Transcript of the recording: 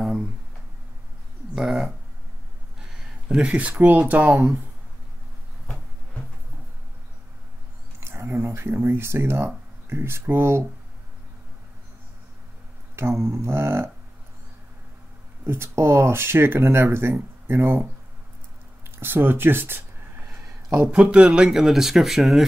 There. And if you scroll down, I don't know if you can really see that. If you scroll down there, it's all shaking and everything, you know. So just, I'll put the link in the description, and if